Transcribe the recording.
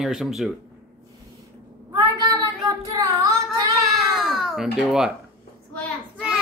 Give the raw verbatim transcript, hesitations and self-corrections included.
Your swimsuit? We're gonna go to the hotel. And do what? Swim.